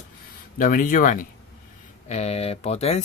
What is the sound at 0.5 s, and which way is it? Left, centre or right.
Speech, left.